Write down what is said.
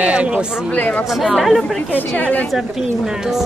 È un problema. È bello perché c'è la zampina.